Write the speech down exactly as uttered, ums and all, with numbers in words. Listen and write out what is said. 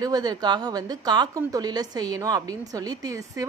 பெறுவதற்காக வந்து காக்கும் தொழிலை செய்யணும் அப்படின்னு சொல்லி தி சிவ.